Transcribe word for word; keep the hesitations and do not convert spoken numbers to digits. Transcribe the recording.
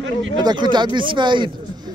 هذا كنت عمي إسماعيل.